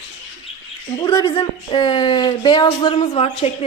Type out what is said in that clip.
Burada bizim beyazlarımız var. Çekli.